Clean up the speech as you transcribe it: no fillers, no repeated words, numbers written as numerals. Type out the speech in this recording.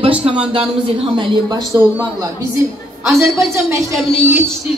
Baş komandanımız İlham Əliyev başda olmaqla bizim Azərbaycan məktəbinin yetişdirdiyi.